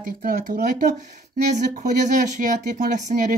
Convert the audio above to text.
Található rajta. Nézzük, hogy az első játékban lesz a nyerő.